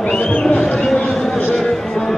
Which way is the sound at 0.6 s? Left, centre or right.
Left.